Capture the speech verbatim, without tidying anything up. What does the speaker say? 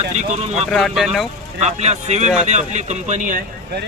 खात्री करून अठरा वापरून बघा. अठ्ठ्याण्णव. आपल्या सेवेमध्ये आपली कंपनी आहे.